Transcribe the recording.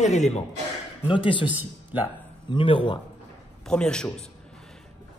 Élément, notez ceci, là, numéro 1. Première chose.